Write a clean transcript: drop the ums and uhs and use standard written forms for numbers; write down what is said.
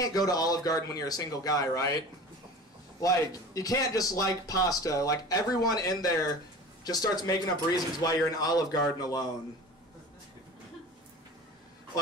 Can't go to Olive Garden when you're a single guy, right? Like, you can't just like pasta. Like, everyone in there just starts making up reasons why you're in Olive Garden alone.